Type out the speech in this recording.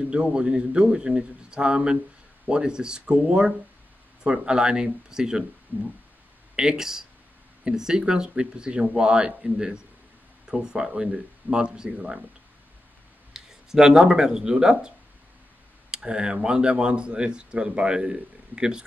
What you need to do is you need to determine what is the score for aligning position X in the sequence with position Y in the profile or in the multiple sequence alignment. So there are a number of methods to do that. One of the ones is developed by Gribskov.